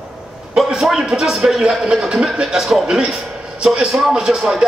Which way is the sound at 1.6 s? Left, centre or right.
Centre.